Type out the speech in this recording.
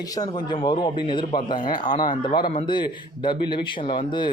Eviction கொஞ்சம் வரும் அப்படின்னு எதிர்பார்த்தாங்க. ஆனால் இந்த வாரம் வந்து டபுள் எவிக்ஷனில் வந்து